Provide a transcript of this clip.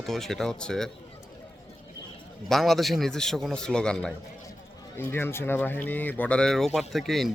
তো সেটা হচ্ছে বাংলাদেশের নিজস্ব কোনো স্লোগান নাই। ইন্ডিয়ান সেনাবাহিনী বর্ডারের ওপার থেকে।